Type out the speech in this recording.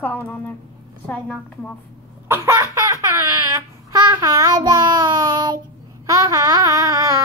Cone on there, so I knocked him off. Ha ha, bag. Ha ha ha.